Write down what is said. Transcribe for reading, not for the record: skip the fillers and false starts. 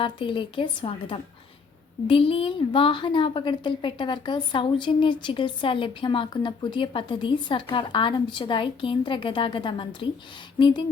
വാർത്തയിലേക്ക് സ്വാഗതം. ദില്ലിയിൽ വാഹനാപകടത്തിൽപ്പെട്ടവർക്ക് സൗജന്യ ചികിത്സ ലഭ്യമാക്കുന്ന പുതിയ പദ്ധതി സർക്കാർ ആരംഭിച്ചതായി കേന്ദ്ര ഗതാഗത മന്ത്രി നിതിൻ.